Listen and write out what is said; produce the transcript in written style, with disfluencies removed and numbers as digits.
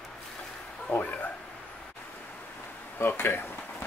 Oh yeah. Okay.